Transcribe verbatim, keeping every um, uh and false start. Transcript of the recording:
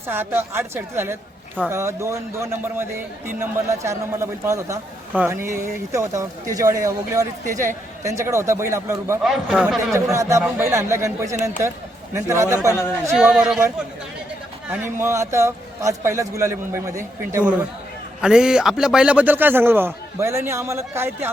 सात आठ शर्ती झाल्यात. अ, दोन दोन नंबरमध्ये, तीन नंबरला, चार नंबरला बैल पळत होता आणि इथं होता तेजवाडी, ओगलेवाडी तेज आहे, त्यांच्याकडे होता बैल आपला रुबाब. मग त्यांच्याकडून आता आपण बैल आणला गणपतीच्या नंतर. नंतर आता पण शिवाबरोबर आणि मग आता आज पहिलाच गुलाल आहे मुंबईमध्ये पिंट्याबरोबर. आणि आपल्या बैलाबद्दल काय सांगाल बाबा? बैलांनी आम्हाला काय ते.